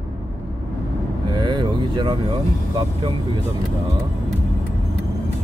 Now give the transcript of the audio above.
네, 여기 지나면 가평휴게소입니다.